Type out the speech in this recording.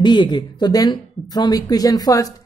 के। तो then from equation first.